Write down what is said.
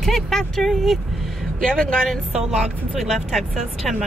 Cake Factory! We haven't gone in so long since we left Texas 10 months.